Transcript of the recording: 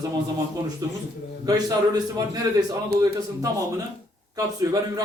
Zaman zaman konuştuğumuz Kayışlar rölesi var. Neredeyse Anadolu yakasının tamamını kapsıyor. Ben